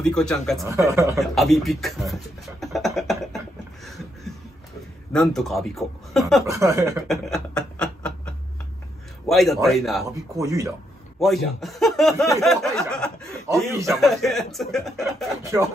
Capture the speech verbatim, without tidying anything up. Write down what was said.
ビコちゃんかっつって。アビピック。なんとかアビコ。Y だったらいいな。アビコユイだ。 Y じゃん。 Y じゃん。アビーじゃん、マジで。や。